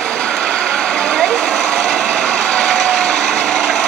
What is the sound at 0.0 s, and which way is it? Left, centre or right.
Vehicle, centre.